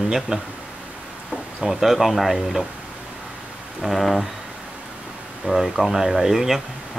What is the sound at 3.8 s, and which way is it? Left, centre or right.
Speech, centre.